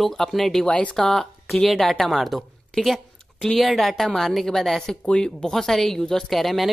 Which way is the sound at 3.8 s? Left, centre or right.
Centre.